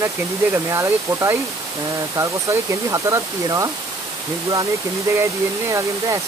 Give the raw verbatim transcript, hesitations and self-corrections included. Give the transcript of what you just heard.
කෙඳි දෙක මෙයාලගේ කොටයි සල්කොස්සගේ කෙඳි හතරක් තියෙනවා. නිල් ගුරාමියේ කෙඳි දෙකයි තියෙන්නේ. ඒ වගේම තමයි.